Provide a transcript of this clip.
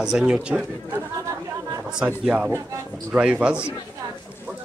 Azannyo ki abasajja abo drivers.